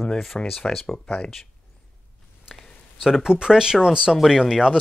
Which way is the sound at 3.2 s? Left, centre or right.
Centre.